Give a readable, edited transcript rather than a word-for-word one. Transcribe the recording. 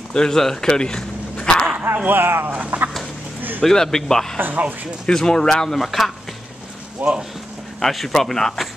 There's Cody. Wow. Look at that big boy. Oh, shit. He's more round than my cock. Whoa. Actually, probably not.